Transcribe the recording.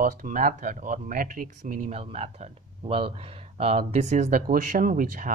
Method or matrix minimal method. Well, this is the question which